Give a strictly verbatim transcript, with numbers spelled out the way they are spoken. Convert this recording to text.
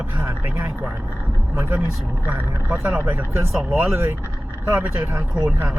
ผ่านไปง่ายกว่า มันก็มีสูงกว่านะครับเพราะถ้าเราไปกับเคลื่อนสองล้อเลย ถ้าเราไปเจอทางโคลนทาง